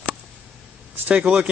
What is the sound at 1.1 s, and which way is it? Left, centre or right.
Speech, centre.